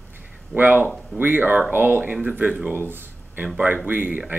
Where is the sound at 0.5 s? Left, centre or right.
Right.